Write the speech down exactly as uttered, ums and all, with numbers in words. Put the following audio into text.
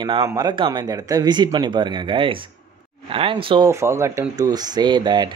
மறக்காமல் இந்த இடத்த விசிட் பண்ணி பாருங்கள் guys. And so forgotten to say that.